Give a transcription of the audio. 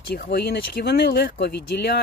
Ті хвоїночки, вони легко відділяють.